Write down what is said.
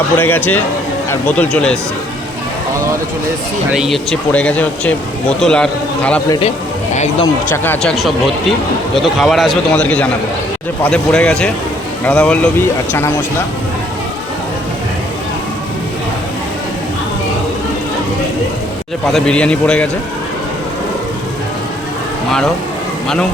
পড়ে গেছে আর বোতল চলে এসছে। খাওয়া দাওয়াতে চলে এসেছি। আর এই হচ্ছে পড়ে গেছে হচ্ছে বোতল আর থালা প্লেটে একদম চাকাচাক সব ভর্তি। যত খাবার আসবে তোমাদেরকে জানাবো। পাতে পড়ে গেছে রাধাবল্লভী আর চানা মশলা। পাতে বিরিয়ানি পড়ে গেছে। মারো মানু।